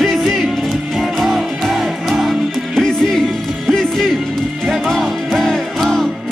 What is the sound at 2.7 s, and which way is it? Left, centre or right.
Music, centre.